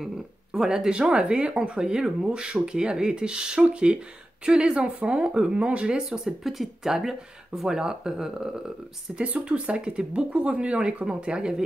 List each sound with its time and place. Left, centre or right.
0.5 s speech: centre